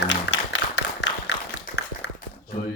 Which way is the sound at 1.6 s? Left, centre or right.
Left.